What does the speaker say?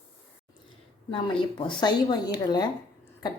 நாம் இப்போ சைவ ஈரலை கட்.